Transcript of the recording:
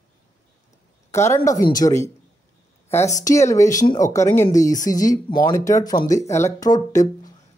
Current of injury. ST elevation occurring in the ECG monitored from the electrode tip.